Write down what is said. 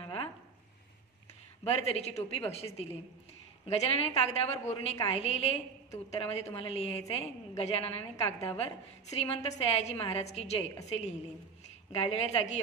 भरजरीची टोपी बक्षीस दिले. गजाननाने कागदावर बोरूने काय लिहिले? तर उत्तरामध्ये तुम्हाला लिहायचं आहे, गजाननाने कागदावर श्रीमंत सयाजी महाराज की जय असे लिहिले. गाळलेल्या जागी.